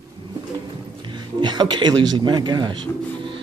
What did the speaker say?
Okay, Lucy, my gosh.